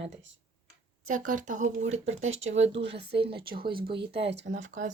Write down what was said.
Ця карта говорить про те, що ви дуже сильно чогось боїтесь. Вона вказує.